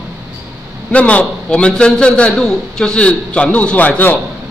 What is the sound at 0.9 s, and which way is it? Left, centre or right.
A man's voice, centre.